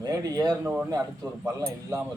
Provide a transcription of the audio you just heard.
மேடு ஏறின உடனே அடுத்து ஒரு பள்ளம் இல்லாமல்.